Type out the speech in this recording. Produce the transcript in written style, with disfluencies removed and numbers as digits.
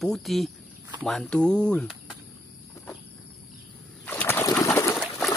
Putih, mantul.